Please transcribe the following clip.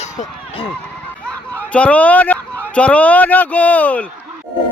চরণ চরণ গোল।